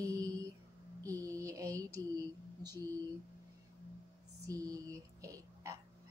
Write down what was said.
E, E, A, D, G, C, A, F.